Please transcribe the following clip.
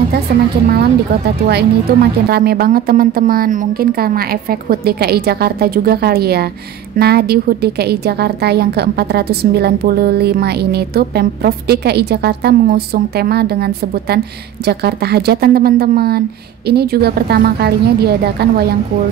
Ternyata semakin malam di kota tua ini tuh makin rame banget teman-teman. Mungkin karena efek HUT DKI Jakarta juga kali ya. Nah, di HUT DKI Jakarta yang ke-495 ini tuh Pemprov DKI Jakarta mengusung tema dengan sebutan Jakarta Hajatan teman-teman. Ini juga pertama kalinya diadakan wayang kulit.